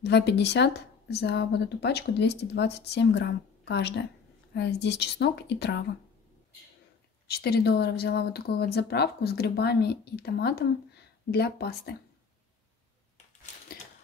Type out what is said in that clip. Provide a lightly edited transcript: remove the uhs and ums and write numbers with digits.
2,50 за вот эту пачку, 227 грамм каждая. Здесь чеснок и травы. 4 доллара взяла вот такую вот заправку с грибами и томатом для пасты.